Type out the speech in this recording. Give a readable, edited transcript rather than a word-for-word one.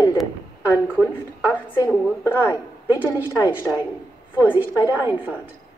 Ankunft 18:03 Uhr. Bitte nicht einsteigen. Vorsicht bei der Einfahrt.